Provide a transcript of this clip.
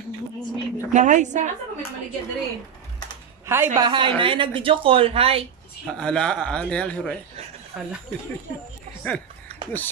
Na hi sa. Asa pa may maligya diri? Hi ba, hi. Na nag-video call. Hi. Ala, ala, ala. Ala.